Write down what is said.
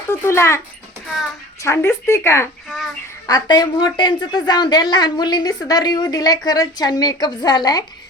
तू तुला छान दिसते का? आता हे मोठ्यांचं तर जाऊन द्या, लहान मुलींनी सुद्धा रिव्ह्यू दिलाय, खरंच छान मेकअप झालाय.